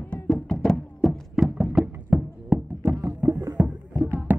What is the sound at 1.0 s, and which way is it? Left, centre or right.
Music, centre.